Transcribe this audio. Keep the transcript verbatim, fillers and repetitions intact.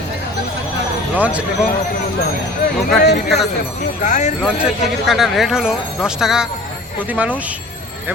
Launch এবং নৌকার ticket কাটার জন্য। লঞ্চের টিকিট কাটার রেট হলো দশ টাকা প্রতি মানুষ।